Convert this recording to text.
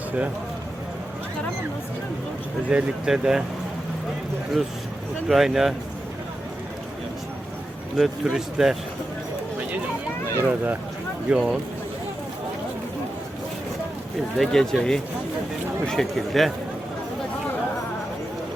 Özellikle de Rus, Ukraynalı turistler burada yoğun. Biz de geceyi bu şekilde.